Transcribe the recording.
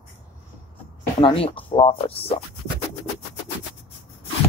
And I need a cloth or something.